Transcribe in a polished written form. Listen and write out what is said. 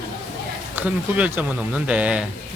큰 구별점은 없는데.